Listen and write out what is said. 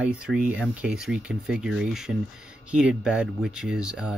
i3 MK3 configuration heated bed, which is